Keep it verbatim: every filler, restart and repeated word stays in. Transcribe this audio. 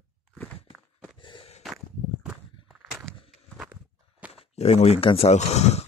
Ya vengo bien cansado.